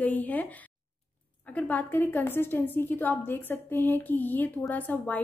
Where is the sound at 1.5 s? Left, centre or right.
Left.